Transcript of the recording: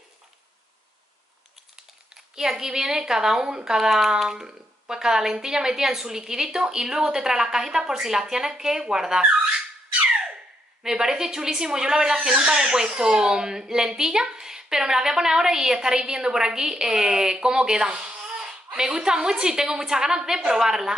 Y aquí viene cada lentilla metida en su liquidito y luego te trae las cajitas por si las tienes que guardar. Me parece chulísimo. Yo la verdad es que nunca me he puesto lentillas, pero me las voy a poner ahora y estaréis viendo por aquí cómo quedan. Me gustan mucho y tengo muchas ganas de probarlas.